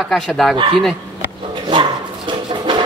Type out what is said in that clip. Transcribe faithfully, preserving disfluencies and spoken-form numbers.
A caixa d'água aqui, né? É.